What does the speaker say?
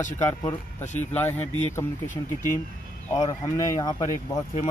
शिकारपुर तशरीफ़ लाए हैं बीए कम्युनिकेशन की टीम और हमने यहाँ पर एक बहुत फेमस।